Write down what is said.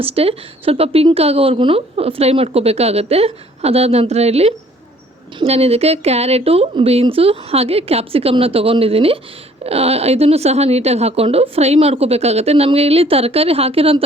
ಅಷ್ಟೇ ಸ್ವಲ್ಪ ಪಿಂಕ್ ಆಗೋವರೆಗೂ ಫ್ರೈ ಮಾಡ್ಕೋಬೇಕಾಗತ್ತೆ. ಅದಾದ ನಂತರ ಇಲ್ಲಿ ನಾನು ಇದಕ್ಕೆ ಕ್ಯಾರೆಟು, ಬೀನ್ಸು ಹಾಗೆ ಕ್ಯಾಪ್ಸಿಕಮ್ನ ತೊಗೊಂಡಿದ್ದೀನಿ. ಇದನ್ನು ಸಹ ನೀಟಾಗಿ ಹಾಕ್ಕೊಂಡು ಫ್ರೈ ಮಾಡ್ಕೋಬೇಕಾಗತ್ತೆ. ನಮಗೆ ಇಲ್ಲಿ ತರಕಾರಿ ಹಾಕಿರೋಂಥ.